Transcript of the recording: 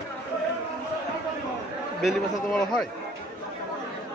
বেলি মাছ এত বড় হয়?